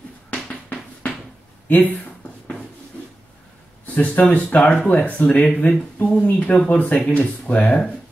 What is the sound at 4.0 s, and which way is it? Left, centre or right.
Speech, left.